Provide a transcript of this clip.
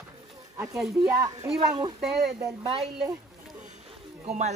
Aquel día iban ustedes del baile como a